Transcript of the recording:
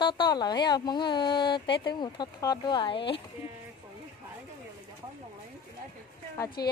To to lawm thiab Hmoob, peb twb mus tho tho dua. Tsis.